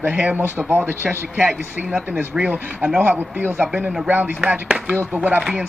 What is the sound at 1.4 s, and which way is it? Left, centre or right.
Speech, right.